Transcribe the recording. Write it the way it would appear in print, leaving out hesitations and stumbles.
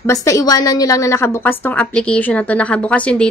Basta iwanan nyo lang na nakabukas tong application na to, nakabukas yung data.